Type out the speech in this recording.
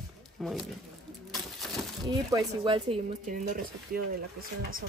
Muy bien. Y pues igual seguimos teniendo resurtido de lo que son las